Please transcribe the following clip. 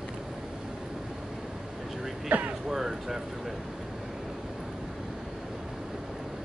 As you repeat these words after me.